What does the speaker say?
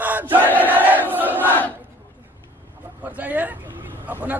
সরবে না রে মুসলমান। পর্যায়ে আপনার।